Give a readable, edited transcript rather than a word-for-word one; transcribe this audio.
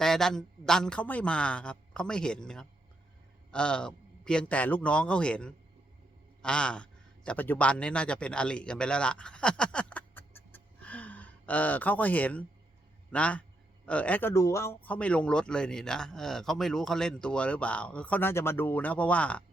แต่ดันเขาไม่มาครับเขาไม่เห็นครับ เพียงแต่ลูกน้องเขาเห็น แต่ปัจจุบันนี้น่าจะเป็นอริกันไปแล้วล่ะ เขาก็เห็น นะแอดก็ดูเอ้าเขาไม่ลงรถเลยนี่นะเขาไม่รู้เขาเล่นตัวหรือเปล่าเขาน่าจะมาดูนะ เพราะว่า